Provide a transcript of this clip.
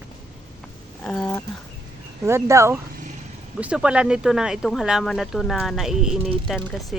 Ah, ganda oh. Gusto pala nito na itong halaman na to na naiinitan kasi.